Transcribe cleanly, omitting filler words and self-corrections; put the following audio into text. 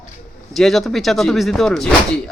যে যত পিস চায় তত পিস দিতে পারবেন? জি জি।